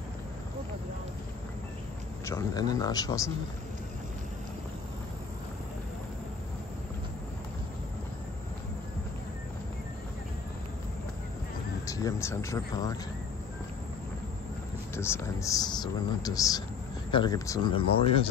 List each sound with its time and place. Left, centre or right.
2.2 s speech: centre
11.8 s speech: centre
15.0 s speech: centre